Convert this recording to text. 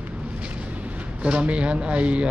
Karamihan ay